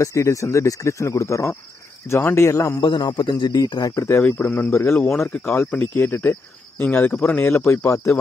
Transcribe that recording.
Details வந்து டிஸ்கிரிப்ஷனில் கொடுத்துறோம். ஜாண்டியரில் 5045D tractor தேவைப்படும் நண்பர்கள் ஓனருக்கு கால் பண்ணி கேட்டுட்டு நீங்கள் அதுக்கப்புறம் நேரில் போய் பார்த்து.